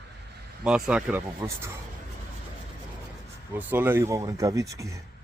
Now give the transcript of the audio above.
Masakra po prostu. Bo soleju mam rękawiczki.